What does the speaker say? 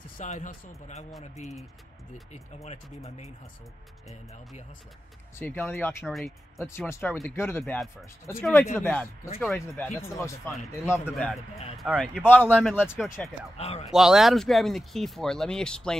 It's a side hustle, but I want it to be my main hustle, and I'll be a hustler. So you've gone to the auction already. You want to start with the good or the bad first? Let's go right to the bad. Let's go right to the bad. That's the most fun. They love the bad. All right, you bought a lemon. Let's go check it out. All right. While Adam's grabbing the key for it, let me explain.